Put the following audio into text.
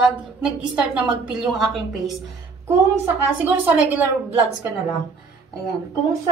Nag-start na mag-peel yung aking face. Siguro sa regular vlogs ko na lang. Ayan. Kung sa